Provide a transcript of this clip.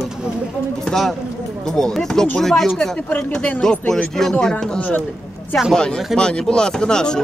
Пуста домовленість. До понеділка. Як ти перед людиною До стоїш, понеділка. коридора, ну, що ти? Пані, будь ласка, нашу.